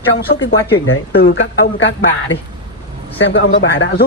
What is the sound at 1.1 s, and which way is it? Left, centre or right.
Speech, left.